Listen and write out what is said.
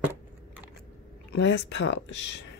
Last polish.